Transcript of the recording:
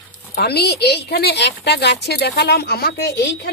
আমি এইখানে একটা গাছে দেখালাম, আমাকে এইখানে।